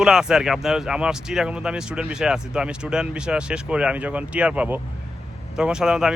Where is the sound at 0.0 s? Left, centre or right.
Centre.